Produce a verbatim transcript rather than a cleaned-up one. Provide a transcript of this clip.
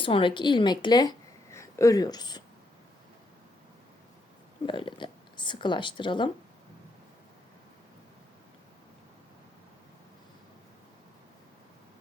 Sonraki ilmekle örüyoruz. Böyle de sıkılaştıralım.